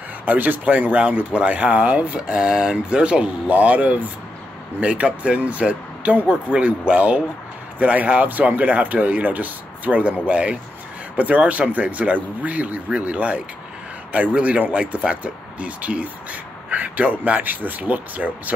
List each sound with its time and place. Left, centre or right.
0.2 s speech: right